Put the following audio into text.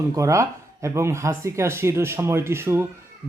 করা এবং হাসি কাশির সময় টিস্যু।